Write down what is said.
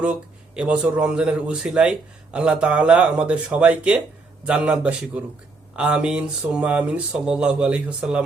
এবছর রমজানের উসিলায় আল্লাহ তাআলা আমাদের সবাইকে জান্নাতবাসী করুক। আমিন সুম্মা আমিন। সাল্লাল্লাহু আলাইহি ওয়াসাল্লাম।